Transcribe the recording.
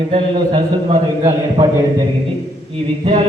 విద్యాలయంలో సరస్వతి మాత విగ్రహాలు ఏర్పాటు చేయడం జరిగింది. ఈ విద్యాలయం.